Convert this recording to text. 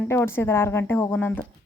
ಗಂಟೆ ಓಡಿಸಿದ್ರು, 6 ಗಂಟೆ ಹೋಗೋಣಂದು.